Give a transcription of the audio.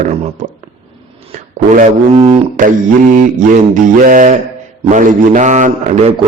குளவும் கையில் ஏந்திய மழுவினான். அப்படியே.